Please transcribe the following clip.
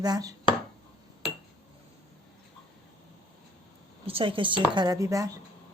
Biber. Bir çay kaşığı karabiber.